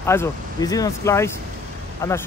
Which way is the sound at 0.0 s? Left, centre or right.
Centre.